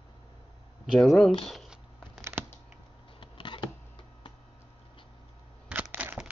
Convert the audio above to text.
Jalen Rose.